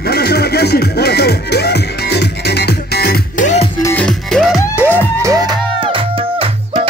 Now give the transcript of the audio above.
Bora sawa, gençlik, bora sawa.